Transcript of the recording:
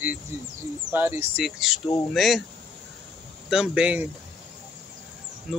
De parecer que estou, né? Também no